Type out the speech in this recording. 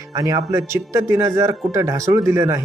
आणि आपलं चित्त तिनं जर कुठं ढासळू दिलं नाही.